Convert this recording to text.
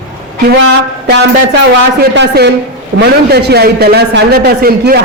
किंवा त्या आंब्याचा वास येत असेल, म्हणून त्याची आई त्याला सांगत असेल की.